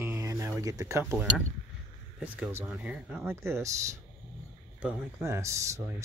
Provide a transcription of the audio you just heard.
And now we get the coupler. This goes on here, not like this, but like this. So you